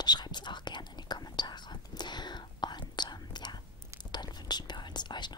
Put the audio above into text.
Schreibt es auch gerne in die Kommentare. Und ja, dann wünschen wir uns euch noch.